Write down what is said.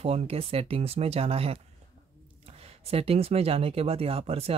Phone के settings में जाना है। सेटिंग्स में जाने के बाद यहाँ पर से।